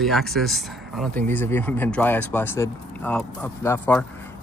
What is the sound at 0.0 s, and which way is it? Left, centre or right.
Speech, centre.